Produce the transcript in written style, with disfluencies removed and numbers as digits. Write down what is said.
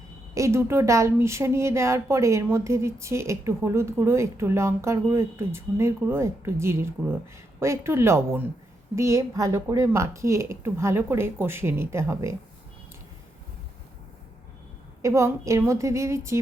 এই দুটো ডাল মিশিয়ে নিয়ে দেওয়ার পরে এর মধ্যে দিচ্ছি একটু হলুদ গুঁড়ো, একটু লঙ্কার গুঁড়ো, একটু ধনের গুঁড়ো, একটু জিরের গুঁড়ো ও একটু লবণ দিয়ে ভালো করে মাখিয়ে একটু ভালো করে কষিয়ে নিতে হবে। এবং এর মধ্যে দিয়ে দিচ্ছি